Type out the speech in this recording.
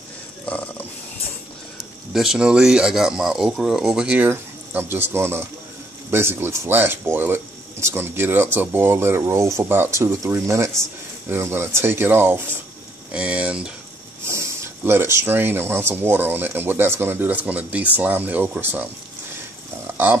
Additionally, I got my okra over here. I'm just going to basically flash boil it. It's going to get it up to a boil, let it roll for about 2 to 3 minutes. And then I'm going to take it off and let it strain and run some water on it. And what that's going to do, that's going to de-slime the okra some. I